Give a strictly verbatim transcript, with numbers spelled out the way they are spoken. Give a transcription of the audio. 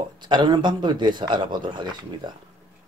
자르는 방법에 대해서 알아보도록 하겠습니다.